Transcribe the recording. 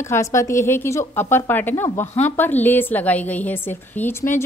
खास बात यह है कि जो अपर पार्ट है ना, वहां पर लेस लगाई गई है, सिर्फ बीच में।